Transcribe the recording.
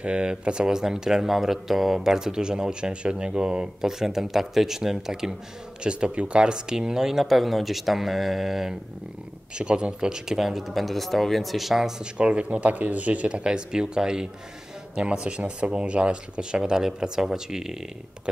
Pracował z nami trener Mamrot, to bardzo dużo nauczyłem się od niego pod względem taktycznym, takim czysto piłkarskim. No i na pewno gdzieś tam przychodząc tu oczekiwałem, że będę dostawał więcej szans, aczkolwiek no takie jest życie, taka jest piłka i nie ma co się nad sobą użalać, tylko trzeba dalej pracować i